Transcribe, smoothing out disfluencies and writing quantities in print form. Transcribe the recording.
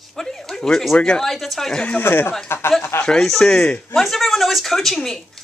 What do you mean, Tracy? We're gonna. No, that's how I do it. Come on, come on. Tracy. Why is everyone always coaching me?